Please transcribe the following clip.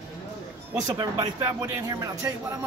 What's up, everybody? Fatboy Dan here, man. I'll tell you what, I'm